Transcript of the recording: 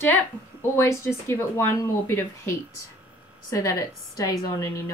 Step, always just give it one more bit of heat so that it stays on and you know.